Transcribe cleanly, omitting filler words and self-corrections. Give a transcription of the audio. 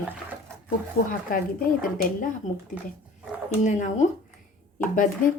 ಉಪ್ಪು ಹಾಕಾಗಿದೆ, ಇದ್ರದ್ದೆಲ್ಲ ಮುಗ್ದಿದೆ. ಇನ್ನು ನಾವು ಈ ಬದನೆ.